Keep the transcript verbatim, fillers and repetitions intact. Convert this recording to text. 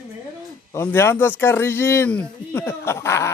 ¿Dónde andas, Carrillín?